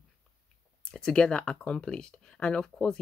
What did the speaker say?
To get that accomplished. And of course,